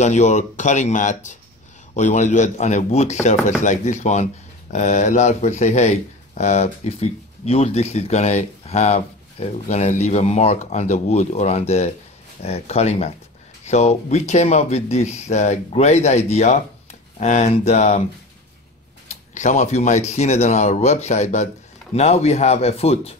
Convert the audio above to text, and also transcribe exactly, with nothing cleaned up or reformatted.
On your cutting mat, or you wanna do it on a wood surface like this one, uh, a lot of people say, hey, uh, if we use this, it's gonna have, uh, gonna leave a mark on the wood or on the uh, cutting mat. So we came up with this uh, great idea, and um, some of you might seen it on our website, but now we have a foot.